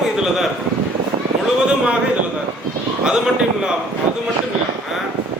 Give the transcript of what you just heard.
இதில் தான் இருக்குது, முழுவதுமாக இதில் தான் இருக்குது. அது மட்டும் இல்லாமல்.